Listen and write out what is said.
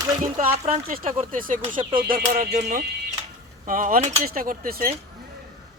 কিন্তু আপ্রাণ চেষ্টা করতেছে গুইসাপটা উদ্ধার করার জন্য, অনেক চেষ্টা করতেছে।